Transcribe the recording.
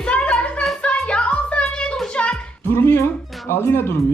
Serdar lütfen say ya, 10 saniye duracak. Durmuyor. Al yine durmuyor.